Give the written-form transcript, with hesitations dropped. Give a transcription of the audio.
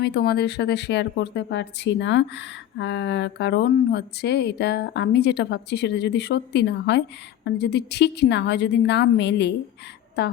আমি তোমাদের সাথে শেয়ার করতে পারছি না, কারণ হচ্ছে এটা আমি যেটা ভাবছি সেটা যদি সত্যি না হয়, মানে যদি ঠিক না হয়, যদি না মেলে।